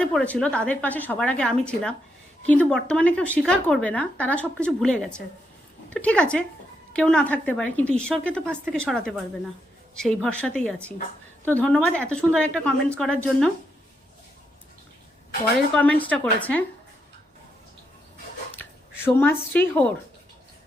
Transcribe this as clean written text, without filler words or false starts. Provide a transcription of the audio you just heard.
পড়েছিল তাদের পাশে সবার আগে আমি ছিলাম, কিন্তু বর্তমানে কেউ স্বীকার করবে না, তারা সব কিছু ভুলে গেছে। তো ঠিক আছে, কেউ না থাকতে পারে, কিন্তু ঈশ্বরকে তো পাশ থেকে সরাতে পারবে না, সেই ভরসাতেই আছি। তো ধন্যবাদ এত সুন্দর একটা কমেন্টস করার জন্য। পরের কমেন্টসটা করেছে সোমাশ্রী হোর।